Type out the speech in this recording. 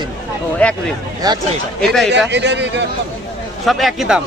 ও, এক রেট। এক রেট। এটা সব একই দাম।